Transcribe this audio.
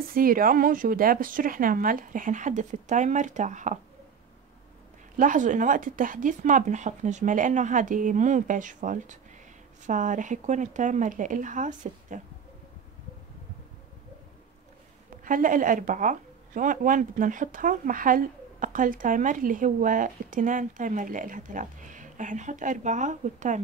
Zero موجودة، بس شو رح نعمل؟ رح نحدث ال timer تاعها. لاحظوا انه وقت التحديث ما بنحط نجمة لأنه هذه مو page fault، فرح يكون ال timer لإلها 6. هلأ الأربعة وين بدنا نحطها؟ محل أقل timer اللي هو 2، timer لإلها 3. رح نحط 4 وال timer.